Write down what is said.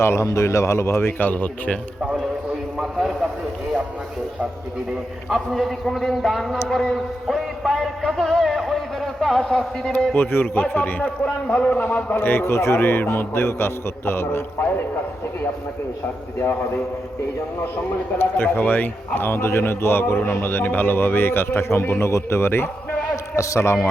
আলহামদুলিল্লাহ ভালোভাবেই কাজ হচ্ছে। তাহলে ওই মাথার কাছে যে আপনাকে শাস্তি দিবে। আপনি যদি কোনোদিন দান না করেন, ওই পায়ের কাছে ওই ফেরেশতা শাস্তি দিবে। প্রচুর কচুরি। আপনার কোরআন ভালো, নামাজ ভালো, এই কচুরির মধ্যেও কাজ করতে হবে। পায়ের কাছ থেকেই আপনাকে শাস্তি দেওয়া হবে। এই জন্য সম্মানিত তো সবাই আমাদের জন্য দোয়া করুন, আমরা জানি ভালোভাবে এই কাজটা সম্পূর্ণ করতে পারি। আসসালামু।